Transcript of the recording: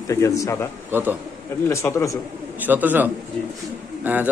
একটা গেছে সাদা। কত? এটা নিলে 1700। 1700? জি।